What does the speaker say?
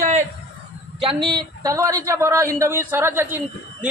आहेत, ज्यांनी तलवारीच्या बरोबर हिंदवी स्वराज्याची.